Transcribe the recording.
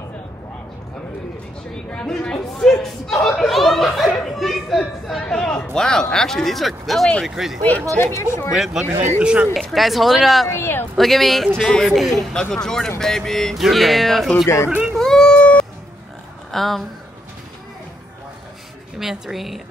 Sure you grab the right one. 6. Wow, actually, this is pretty crazy. Wait, hold up your shirt. Wait, let me hold the shirt. Guys, hold it up. Look at me. 13. Michael Jordan, baby. You. Flu game. Give me a 3.